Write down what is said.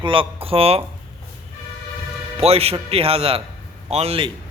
1,65,000 only.